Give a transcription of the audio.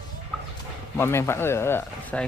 Mom meng phang, sai.